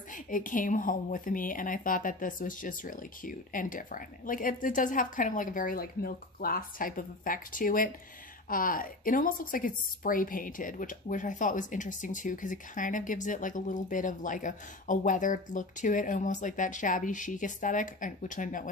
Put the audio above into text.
It came home with me, and I thought that this was just really cute and different. Like it does have kind of like a very like milk glass type of effect to it. It almost looks like it's spray painted, which I thought was interesting too, because it kind of gives it like a little bit of like a weathered look to it, almost like that shabby chic aesthetic, which I know.